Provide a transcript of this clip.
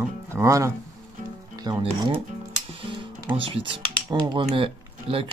Voilà. Donc là, on est bon. Ensuite, on remet la